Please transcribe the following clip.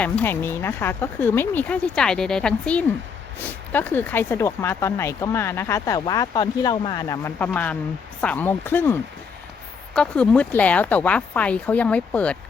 แห่งนี้นะคะ ก็คือไม่มีค่าใช้จ่ายใด ๆ ทั้งสิ้น ก็คือใครสะดวกมาตอนไหนก็มานะคะ แต่ว่าตอนที่เรามาน่ะ มันประมาณ3 โมงครึ่ง ก็คือมืดแล้วแต่ว่าไฟเขายังไม่เปิด